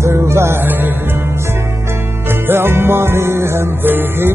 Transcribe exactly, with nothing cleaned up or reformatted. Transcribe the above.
Their lives, their money and they hate.